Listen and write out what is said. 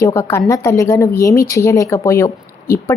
ఒక కన్న తల్లిగా నువ్వు ఏమీ చెయ్యలేకపోయావు. ఇప్పటి.